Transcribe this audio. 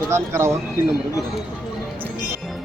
प्रदान करावा ही नम्र विनंती.